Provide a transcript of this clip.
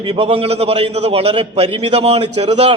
വിഭവങ്ങൾ എന്ന് പറയുന്നത് വളരെ പരിമിതമാണ്, ചെറുതാണ്.